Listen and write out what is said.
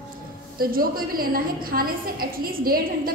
तो जो कोई भी लेना है, खाने से एटलीस्ट 1.5 घंटा।